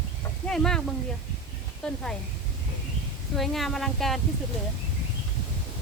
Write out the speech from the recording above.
ใหญ่มากเบิ่งเดียว ต้นไผ่ สวยงามอลังการที่สุดเลย